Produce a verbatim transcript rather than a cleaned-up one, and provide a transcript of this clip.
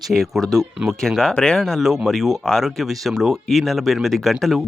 చేయకూడదు. ముఖ్యంగా ప్రయాణాల్లో మరియు ఆరోగ్య విషయంలో ఈ నలభై ఎనిమిది గంటలు.